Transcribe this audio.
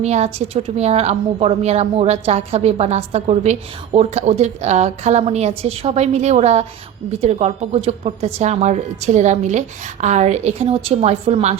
মিয়া আছে, ছোট মিয়ার আম্মু, বড় মিয়ার আম্মু, ওরা চা খাবে বা নাস্তা করবে। ওদের খালামণি আছে, সবাই মিলে ওরা ভিতরে গল্প গুজব করতেছে আমার ছেলেরা মিলে। আর এখানে হচ্ছে ময়ফুল মাংস।